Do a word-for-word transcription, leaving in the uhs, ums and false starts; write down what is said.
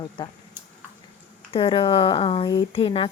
होता. तर इथे ना.